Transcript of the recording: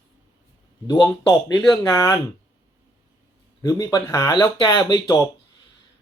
ดวงตกในเรื่องงาน หรือมีปัญหาแล้วแก้ไม่จบ